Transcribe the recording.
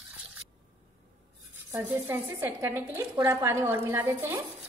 Consistency set करने के लिए थोड़ा पानी और मिला देते हैं।